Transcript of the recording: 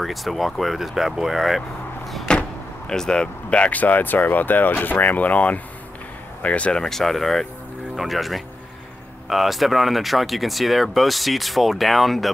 Gets to walk away with this bad boy, all right? There's the back side. Sorry about that. I was just rambling on. Like I said, I'm excited, all right? Don't judge me. Stepping on in the trunk, you can see there, both seats fold down. The